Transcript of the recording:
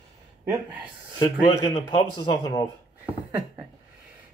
Yep. Should work in the pubs or something, Rob.